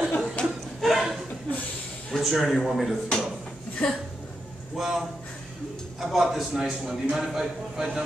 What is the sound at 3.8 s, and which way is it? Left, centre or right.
Speech, centre.